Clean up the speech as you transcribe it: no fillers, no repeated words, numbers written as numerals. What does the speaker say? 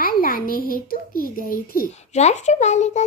लाने हेतु की गई थी। राष्ट्रीय बालिका।